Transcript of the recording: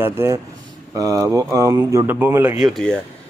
जाते हैं, वो आम जो डब्बों में लगी होती है।